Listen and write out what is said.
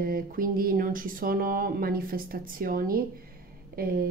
Quindi non ci sono manifestazioni.